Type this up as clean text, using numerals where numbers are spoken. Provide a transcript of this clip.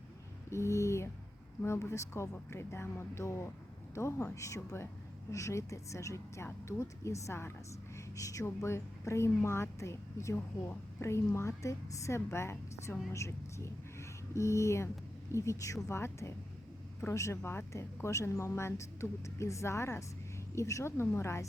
І ми обов'язково прийдемо до того, щоб жити це життя тут і зараз, щоб приймати його, приймати себе в цьому житті і відчувати, проживати кожен момент тут і зараз, і в жодному разі.